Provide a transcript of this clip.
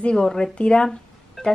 Digo, retira.